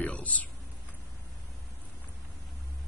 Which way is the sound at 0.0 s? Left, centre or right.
Left.